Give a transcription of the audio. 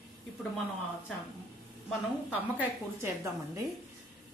ఇప్పుడు మనం తమ్మకాయ కూర చేద్దామండి.